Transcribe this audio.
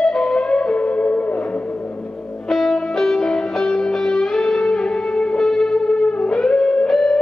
(no speech)